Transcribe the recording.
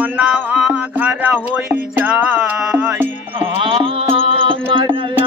नवा घर होई जाई। मरल।